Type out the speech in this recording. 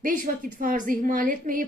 Beş vakit farzı ihmal etmeyip.